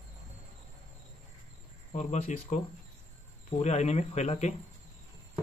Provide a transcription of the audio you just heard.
और बस इसको पूरे आईने में फैला के।